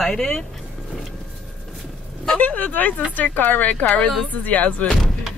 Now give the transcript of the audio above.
Excited? That's my sister Carmen. Carmen, this is Yasmin.